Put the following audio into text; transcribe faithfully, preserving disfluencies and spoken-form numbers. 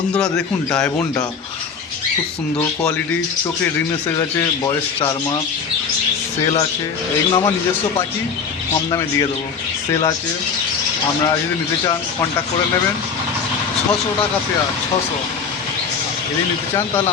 বন্ধুরা দেখুন ডায়মন্ড ডাব, খুব সুন্দর কোয়ালিটি, চোখে রিং এসে গেছে, বয়স চার মাস, সেল আছে। এইগুলো আমার নিজস্ব পাখি, কম দামে দিয়ে দেবো, সেল আছে। আপনারা যদি নিতে চান কন্ট্যাক্ট করে নেবেন। ছশো টাকা পেয়ার, ছশো। যদি নিতে চান তাহলে।